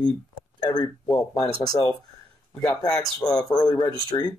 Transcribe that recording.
Well, minus myself, we got packs for early registry.